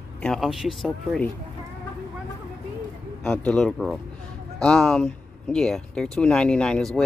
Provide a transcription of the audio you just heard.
Oh, she's so pretty. The little girl. Yeah, they're $2.99 as well.